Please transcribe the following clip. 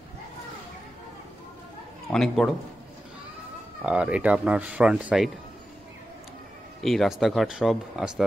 অনেক বড়। আর এটা আপনার ফ্রন্ট সাইড। এই রাস্তাঘাট সব আস্তে।